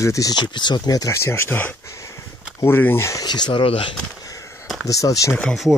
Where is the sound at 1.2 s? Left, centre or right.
Left.